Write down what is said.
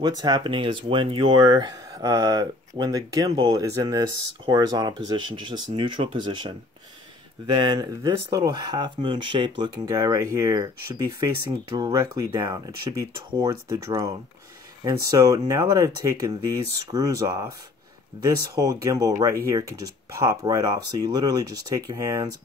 What's happening is when the gimbal is in this horizontal position, just this neutral position, then this little half moon shaped looking guy right here should be facing directly down. It should be towards the drone. And so now that I've taken these screws off, this whole gimbal right here can just pop right off. So you literally just take your hands,